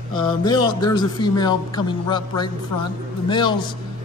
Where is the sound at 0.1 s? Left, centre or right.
Centre.